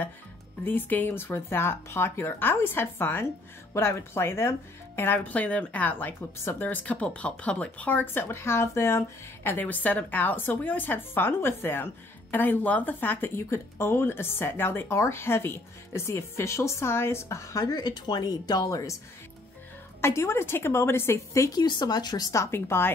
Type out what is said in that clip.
These games were that popular. I always had fun when I would play them, and I would play them at like, there's a couple of public parks that would have them, and they would set them out. So we always had fun with them. And I love the fact that you could own a set. Now they are heavy. It's the official size, $120. I do want to take a moment to say thank you so much for stopping by.